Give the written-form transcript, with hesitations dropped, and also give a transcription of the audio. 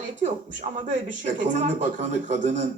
Yokmuş ama böyle bir şirketi var. Ekonomi Bakanı kadının.